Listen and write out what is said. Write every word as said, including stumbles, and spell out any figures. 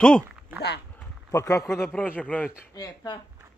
Tu? Da. Pa kako da prođe, gledajte. E, pa.